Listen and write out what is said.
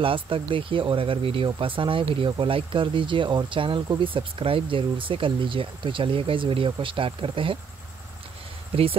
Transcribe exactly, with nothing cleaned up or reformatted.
Last तक देखिए और अगर वीडियो पसंद आए वीडियो को लाइक कर दीजिए और चैनल को भी सब्सक्राइब ज़रूर से कर लीजिए। तो चलिए गाइस वीडियो को स्टार्ट करते हैं।